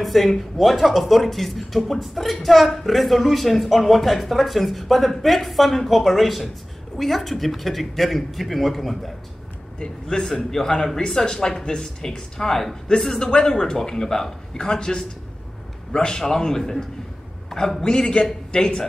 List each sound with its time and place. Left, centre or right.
0.0 s a woman's voice: centre
9.8 s a woman's voice: centre